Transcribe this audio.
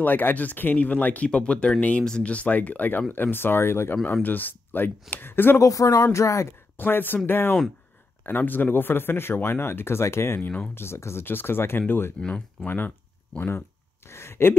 Like, I just can't even like keep up with their names and just like I'm sorry, like I'm just like, he's gonna go for an arm drag, plants him down, and I'm just gonna go for the finisher. Why not? Because I can, you know, just because I can do it, you know. Why not? Why not? It